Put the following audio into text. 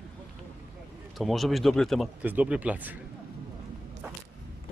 To może być dobry temat, to jest dobry plac.